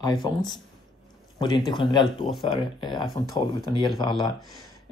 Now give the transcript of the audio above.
iPhones. Och det är inte generellt då för iPhone 12 utan det gäller för alla.